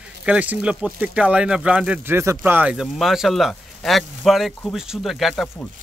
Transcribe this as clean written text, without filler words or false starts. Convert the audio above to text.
কালেকশনগুলো প্রত্যেকটা আলাইনা ব্র্যান্ডের ড্রেসের প্রাইস মাশাআল্লাহ একবারে খুবই সুন্দর গ্যাটা ফুল।